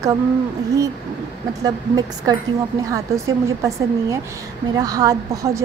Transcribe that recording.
कम ही मतलब मिक्स करती हूँ अपने हाथों से, मुझे पसंद नहीं है। मेरा हाथ बहुत।